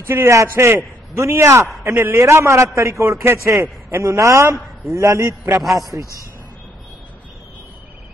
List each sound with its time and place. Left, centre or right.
0.3 s a man's voice: right
5.8 s a man's voice: right